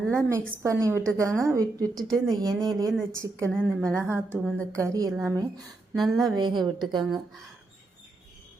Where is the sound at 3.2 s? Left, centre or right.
Centre.